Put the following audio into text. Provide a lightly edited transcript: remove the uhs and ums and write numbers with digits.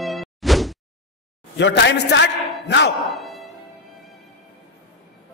Your time start now.